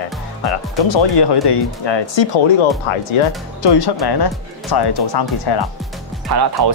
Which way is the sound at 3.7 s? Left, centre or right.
Left.